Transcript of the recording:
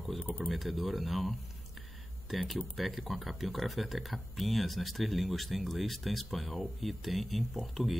Coisa comprometedora, não. Tem aqui o pack com a capinha. O cara fez até capinhas nas três línguas. Tem inglês, tem espanhol e tem em português.